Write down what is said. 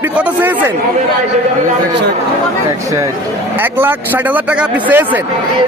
আপনি কত চেয়েছেন? 1,60,000 টাকা আপনি চেয়েছেন।